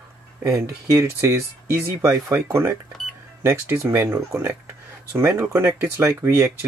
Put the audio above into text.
And here it says EZWiFi connect. Next is manual connect. So manual connect is like we actually